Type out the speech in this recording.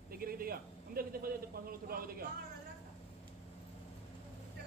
देखिए देखिए हम देखते थोड़ा देखिए।